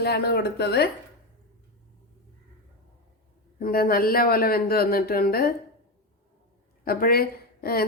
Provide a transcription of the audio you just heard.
കൊടുത്തത്. എന്താ നല്ല പോലെ വെന്ത് വന്നിട്ടുണ്ട്. അപ്പോഴേ.